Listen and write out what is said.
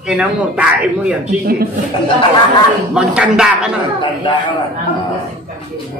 Ina mo, tae mo yan. Sige. Magtanda ka na. Tanda ka na.